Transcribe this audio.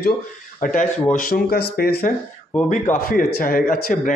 जो attach washroom का space है वो भी काफ़ी अच्छा है, अच्छे ब्रांड।